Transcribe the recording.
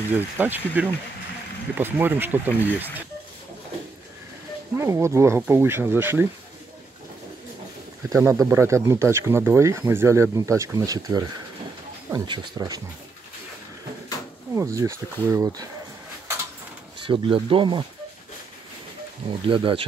Здесь тачки берем и посмотрим, что там есть. Ну вот, благополучно зашли. Хотя надо брать одну тачку на двоих, мы взяли одну тачку на четверых. Ну, ничего страшного. Вот здесь такое вот все для дома, вот для дачи.